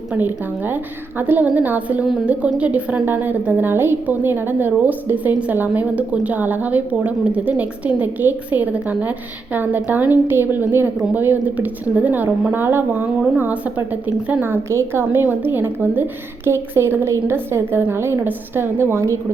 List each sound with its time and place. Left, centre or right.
0.1 s a woman's voice: right